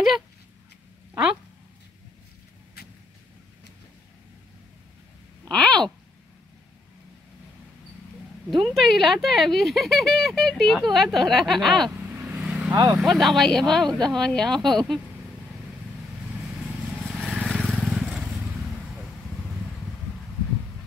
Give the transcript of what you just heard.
आओ आओ, धूम तो हिलाता है अभी। ठीक हुआ थोड़ा। आओ आओ, वो दवाई है बाबू, दवाई आओ।